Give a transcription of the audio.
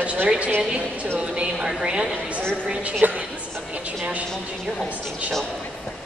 Judge Larry Tandy to name our Grand and Reserve Grand Champions of the International Junior Holstein Show.